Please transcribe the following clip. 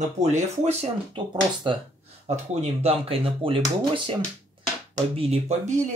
На поле f8, то просто отходим дамкой на поле b8, побили, побили.